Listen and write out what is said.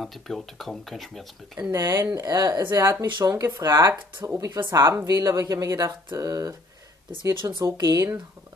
Antibiotikum, kein Schmerzmittel. Nein, also er hat mich schon gefragt, ob ich was haben will, aber ich habe mir gedacht, das wird schon so gehen.